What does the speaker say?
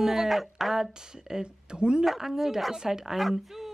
Eine Art Hundeangel, da ist halt ein